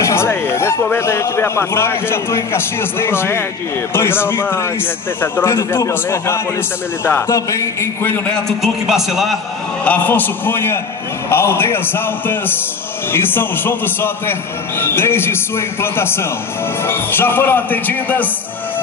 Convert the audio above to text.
Olha aí, nesse momento a gente vê a passagem. O PROERD atua em Caxias desde 2003, tendo turmas formadas Polícia Militar. Também em Coelho Neto, Duque Bacelar, Afonso Cunha, Aldeias Altas e São João do Sóter, desde sua implantação. Já foram atendidas